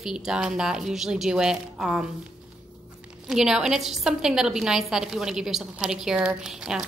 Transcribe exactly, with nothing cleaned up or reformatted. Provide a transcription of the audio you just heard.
Feet done that usually do it. Um, you know, and it's just something that'll be nice that if you wanna give yourself a pedicure and